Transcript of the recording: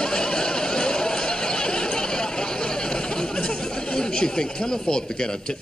She think can afford to get a tip.